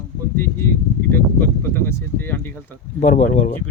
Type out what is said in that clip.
कोणतेही कीटक पतंग असेल ते अंडी घालतात. बरोबर बरोबर.